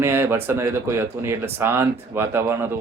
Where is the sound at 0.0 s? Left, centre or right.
Centre.